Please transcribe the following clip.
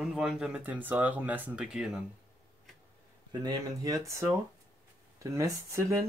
Nun wollen wir mit dem Säuremessen beginnen. Wir nehmen hierzu den Messzylinder.